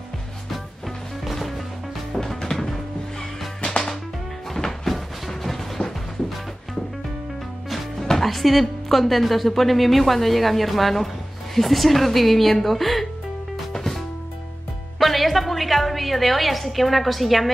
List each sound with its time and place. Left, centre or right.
0.5 s music: centre
2.1 s music: centre
8.1 s a woman's voice: centre
13.7 s music: centre